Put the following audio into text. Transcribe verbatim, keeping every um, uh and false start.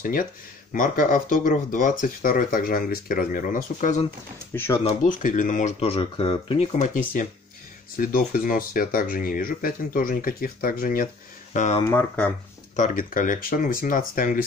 Нет. Марка Автограф, двадцать второй, также английский размер у нас указан. Еще одна блузка, или можно тоже к туникам отнести. Следов износа я также не вижу, пятен тоже никаких также нет. Марка Target Collection, восемнадцатый английский.